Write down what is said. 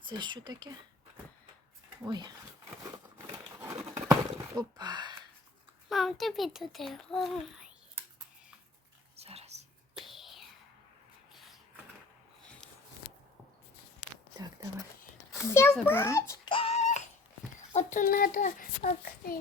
Це що таке? Ой. Опа. Мам, тобі тут. Ой. Зараз. Так, давай. Собачка. Ото надо открыть.